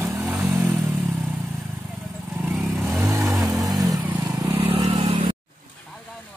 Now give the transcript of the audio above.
(no speech)